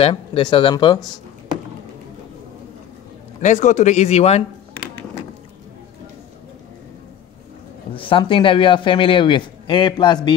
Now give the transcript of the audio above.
These examples. Let's go to the easy one. Something that we are familiar with. A plus B.